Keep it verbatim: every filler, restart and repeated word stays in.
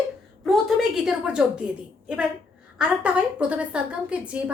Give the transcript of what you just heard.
প্রথমে গীতের উপর জোর দিয়ে দিই। এবার আর একটা হয়, প্রথমে সরগমকে যে।